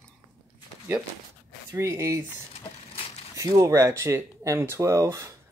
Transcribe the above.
Yep, 3/8 fuel ratchet M12.